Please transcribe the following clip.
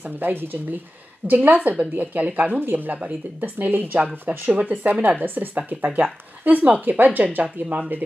समुदाय गी जंगलात सरबंधी हक्कें आह्ले कानून दी अमलावरी दस्सने लेई जागरूकता शिविर ते सेमिनार दा सरिस्ता कीता गेआ। इस मौके पर जनजातीय मामलें दे।